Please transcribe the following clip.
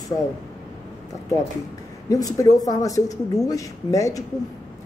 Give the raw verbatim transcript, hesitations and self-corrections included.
Pessoal, tá top. Nível superior, farmacêutico duas, médico.